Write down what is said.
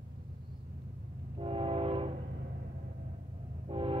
(no speech)